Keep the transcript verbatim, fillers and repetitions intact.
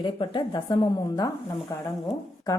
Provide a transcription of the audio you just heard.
இடைப்பட்ட தசமமும் தான் நமக்கு அடங்கும்.